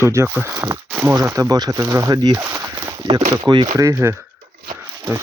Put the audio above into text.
Тут, як можете бачити, взагалі як такої криги.